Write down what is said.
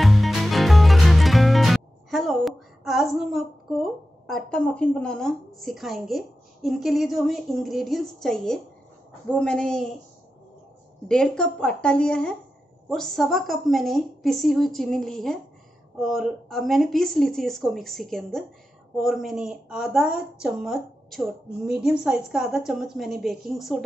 Hello, आज हम आपको आटा मफिन बनाना सिखाएंगे। इनके लिए जो हमें इंग्रेडिएंट्स चाहिए वो मैंने 1.5 कप आटा लिया है और 1.25 कप मैंने पिसी हुई चीनी ली है और अब मैंने पीस ली थी इसको मिक्सी के अंदर। और मैंने आधा चम्मच मीडियम साइज़ का आधा चम्मच मैंने बेकिंग सोडा।